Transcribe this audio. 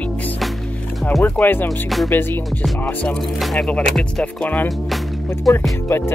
Weeks. Work-wise, I'm super busy, which is awesome. I have a lot of good stuff going on with work, but